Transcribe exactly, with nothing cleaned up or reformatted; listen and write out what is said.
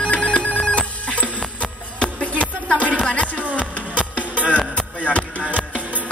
ไปกินส้มตำกันดีกว่านะชู เออไม่อยากกินอะไรเลย